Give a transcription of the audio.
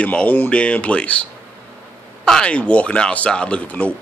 In my own damn place. I ain't walking outside looking for no.